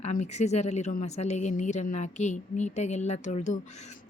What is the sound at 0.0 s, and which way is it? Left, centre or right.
Speech, left.